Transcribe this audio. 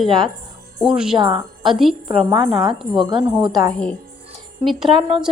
शरीरात ऊर्जा अधिक प्रमाणात वगन होत आहे. मित्रांनो.